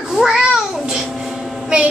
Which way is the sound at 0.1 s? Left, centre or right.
Centre.